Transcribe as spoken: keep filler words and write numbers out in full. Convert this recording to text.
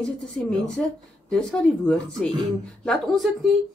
Te sê, mense, dis wat die woord sê en laat ons dit nie.